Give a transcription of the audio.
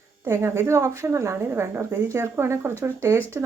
തേങ്ങ ഇത് ഓപ്ഷണലാണ്, ഇത് വേണ്ടവർക്ക് ഇത് ചേർക്കുവാണെങ്കിൽ കുറച്ചുകൂടി ടേസ്റ്റ്.